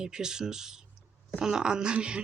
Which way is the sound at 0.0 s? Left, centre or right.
Centre.